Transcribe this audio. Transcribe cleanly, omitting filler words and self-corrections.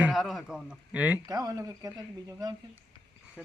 સારું હે કહું. એ? કાં ઓલો કે કહેતા બીજો કાં છે?